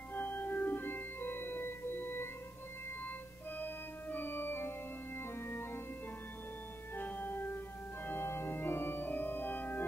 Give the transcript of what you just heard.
(no speech)